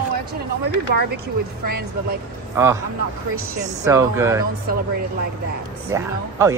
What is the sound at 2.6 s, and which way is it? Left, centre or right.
Speech, centre.